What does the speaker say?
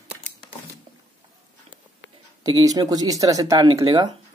देखिए इसमें कुछ इस तरह से तार निकलेगा।